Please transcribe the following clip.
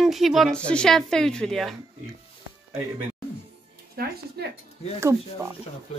He wants to share food with you. He ate him in. It's nice, isn't it? Yeah, Good boy.